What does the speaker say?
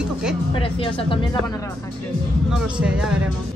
Coquette. Preciosa, también la van a rebajar, creo yo. No lo sé, ya veremos.